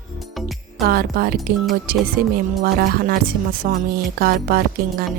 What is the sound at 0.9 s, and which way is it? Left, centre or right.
Speech, right.